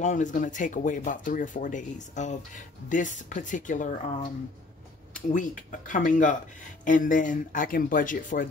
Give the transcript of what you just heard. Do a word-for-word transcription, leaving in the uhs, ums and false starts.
Alone is gonna take away about three or four days of this particular um, week coming up, and then I can budget for.